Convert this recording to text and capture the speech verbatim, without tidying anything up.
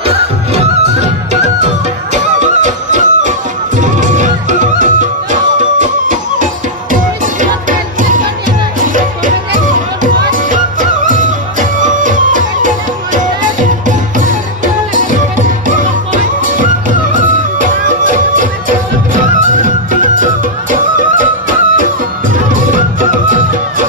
(no speech)